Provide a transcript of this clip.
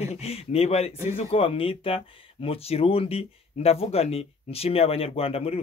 Niba sinzi uko bamwita mu Kirundi. Ndavuga nti nshimiye Abanyarwanda muri.